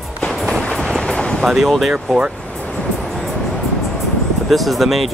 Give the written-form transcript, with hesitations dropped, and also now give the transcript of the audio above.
By the old airport. But this is the major